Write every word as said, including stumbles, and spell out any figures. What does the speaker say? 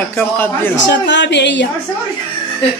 هكا مقادينها. عيشه طبيعية.